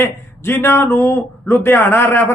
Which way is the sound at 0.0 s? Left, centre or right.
Left.